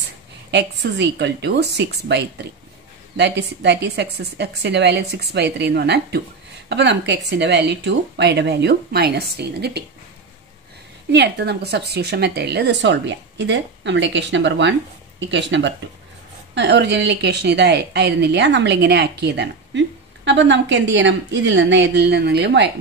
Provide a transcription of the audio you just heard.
X is equal to 6 by 3. That is എക്സിന്റെ value 6 by 3 എന്ന് പറഞ്ഞാൽ 2. അപ്പോൾ നമുക്ക് എക്സിന്റെ വാല്യൂ 2, വൈയുടെ വാല്യൂ -3 എന്ന് കിട്ടി. ഇനി അടുത്ത് നമുക്ക് സബ്സ്റ്റിറ്റ്യൂഷൻ മെത്തേഡിൽ ഇത് സോൾവ് ചെയ്യാം. ഇത് നമ്മുടെ equation number 1, equation number 2. Original equation ഇതായിരുന്നില്ല, നമ്മളിങ്ങനെ ആക്കിയതാണ്. അപ്പം നമുക്ക് എന്ത് ചെയ്യണം? ഇതിൽ നിന്ന് ഏതിൽ നിന്നെങ്കിലും.